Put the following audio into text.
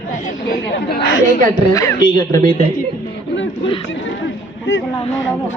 Cake ಕಟ್ರೆ. Cake ಕಟ್ರೆ ಬೇತೆ.